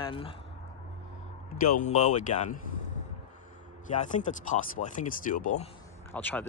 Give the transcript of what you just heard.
And go low again. Yeah, I think that's possible. I think it's doable. I'll try the